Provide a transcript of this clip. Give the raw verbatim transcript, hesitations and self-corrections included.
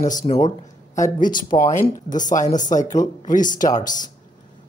Node, at which point the sinus cycle restarts.